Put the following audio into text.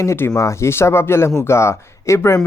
နှစ်တွေမှာရေရှားပါးပြတ်လပ်မှုက ဧပြီ